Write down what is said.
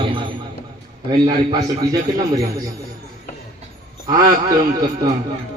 હવે લારી પાછળ બીજા કેટલા મર્યા છે? આ ક્રમ કરતા.